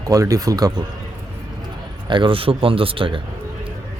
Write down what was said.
Quality full কাপড়, 1150 টাকা।